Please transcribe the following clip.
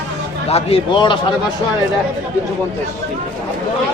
বাকি বড় 550 আর এটা 350।